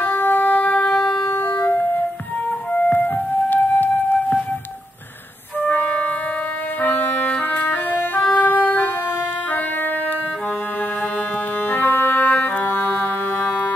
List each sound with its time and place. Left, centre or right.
0.0 s music: left
0.9 s wind instrument: centre
1.2 s music: left
2.9 s music: left
5.6 s music: left
8.3 s organ: left
11.7 s music: left